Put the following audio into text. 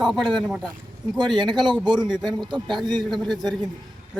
కాపాడేదన్నమాట. ఇంకోటి వెనకాల ఒక బోరు ఉంది, దాన్ని మొత్తం ప్యాక్ చేయడం అనేది జరిగింది.